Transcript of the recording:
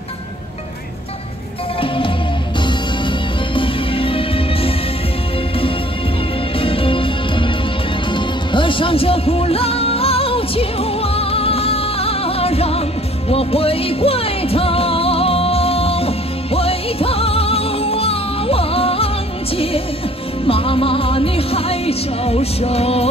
喝上这壶老酒啊，让我回回头，回头啊，望见妈妈你还招手。